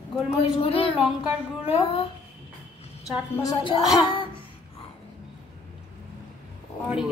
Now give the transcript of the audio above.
গোলমরিচ গুঁড়ো, লঙ্কার গুঁড়ো, চাট মশলা।